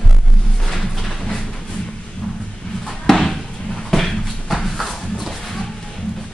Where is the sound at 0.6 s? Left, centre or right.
Centre.